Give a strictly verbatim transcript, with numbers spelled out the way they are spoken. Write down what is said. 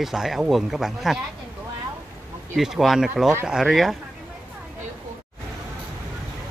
Sải áo quần các bạn ha. This one cloth area.